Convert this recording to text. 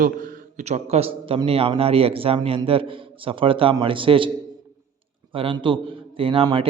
તો ચોક્કસ તમને આવનારી એક્ઝામની અંદર સફળતા મળશે જ, પરંતુ તેના માટે.